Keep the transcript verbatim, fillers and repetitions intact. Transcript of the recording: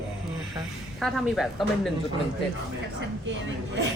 นี่นะคะ ถ้าถ้ามีแบบต้องเป็น หนึ่งจุดหนึ่งเจ็ด กับฉันเกมอย่างเงี้ย